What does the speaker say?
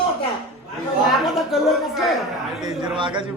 होता. वाघाचा कलर कसला आहे? डेंजर वाघाची.